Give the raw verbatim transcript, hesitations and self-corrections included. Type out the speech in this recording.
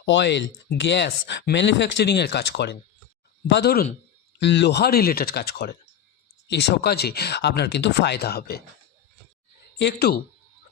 Oil, gas ম্যানুফ্যাকচারিংয়ের কাজ করেন বা ধরুন লোহা রিলেটেড কাজ করেন, এসব কাজে আপনার কিন্তু ফায়দা হবে। একটু।